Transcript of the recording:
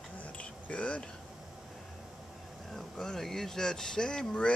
That's good. I'm going to use that same red.